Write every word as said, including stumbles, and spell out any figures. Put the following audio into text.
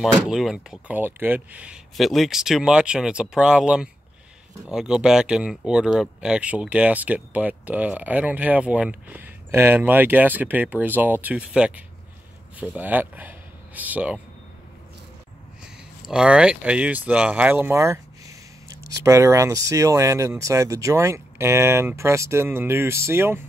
Blue and call it good. If it leaks too much and it's a problem, I'll go back and order an actual gasket, but uh, I don't have one, and my gasket paper is all too thick for that. So, all right, I used the Hylamar, spread it around the seal and inside the joint, and pressed in the new seal.